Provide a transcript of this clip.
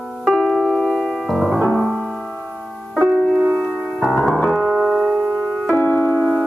(no speech)